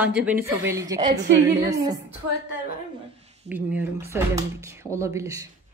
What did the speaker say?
Anca beni sobeleyecek gibi görünüyorsun. Çekilir misin? Tuvaletler var mı? Bilmiyorum, söylemedik. Olabilir.